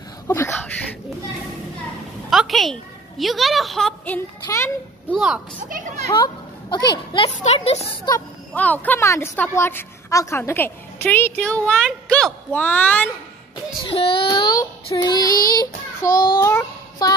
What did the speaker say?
Oh my gosh. Okay, you gotta hop in 10 blocks. Okay, come on. Hop. Okay, let's start the stop. Oh, come on, the stopwatch. I'll count. Okay, 3, 2, 1, go. 1, 2, 3, 4, 5.